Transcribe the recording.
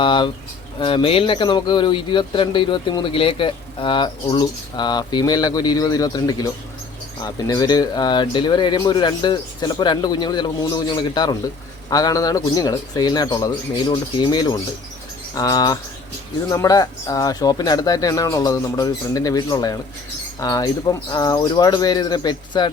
മെയിലിനൊക്കെ നമുക്ക് ഒരു 22-23 കിലോയൊക്കെ ഉള്ളൂ. ഫീമെയിലിനൊക്കെ ഒരു 20-22 കിലോ. പിന്നെ ഇവർ ഡെലിവറി കഴിയുമ്പോൾ ഒരു ചിലപ്പോൾ രണ്ട് കുഞ്ഞുങ്ങൾ, ചിലപ്പോൾ മൂന്ന് കുഞ്ഞുങ്ങൾ കിട്ടാറുണ്ട്. ആ കാണുന്നതാണ് കുഞ്ഞുങ്ങൾ സെയിലിനായിട്ടുള്ളത്. മെയിലും ഉണ്ട്, ഫീമെയിലും ഉണ്ട്. ഇത് നമ്മുടെ ഷോപ്പിന്റെ അടുത്തായിട്ട് തന്നെയാണുള്ളത്. നമ്മുടെ ഒരു ഫ്രണ്ടിന്റെ വീട്ടിലുള്ളതാണ്. ഇതിപ്പം ഒരുപാട് പേര് ഇതിനെ പെറ്റ്സായിട്ട്.